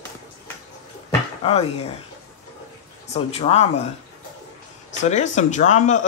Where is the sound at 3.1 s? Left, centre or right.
Left.